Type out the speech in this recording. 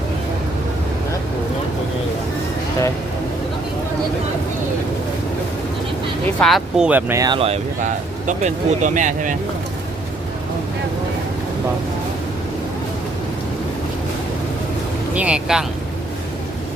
นะปูมันตัวใหญ่เลย ใช่ พี่ฟ้าปูแบบไหนอร่อยพี่ฟ้า ต้องเป็นปูตัวแม่ใช่ไหม นี่ไงกั้ง